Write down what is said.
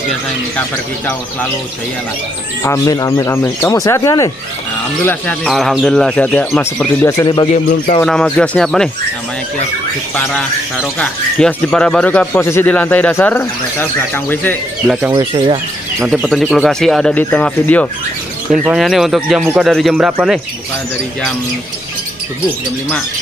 Biasa ini kabar kicau selalu jaya lah. Amin, amin, amin. Kamu sehat nggak nih? Alhamdulillah sehat nih. Alhamdulillah sehat ya. Mas, seperti biasa nih bagi yang belum tahu nama kiosnya apa nih? Namanya kios Jepara Barokah. Kios Jepara Barokah, posisi di lantai dasar. Lantai dasar belakang WC. Belakang WC ya. Nanti petunjuk lokasi ada di tengah video. Infonya nih untuk jam buka dari jam berapa nih? Buka dari jam subuh, jam 5.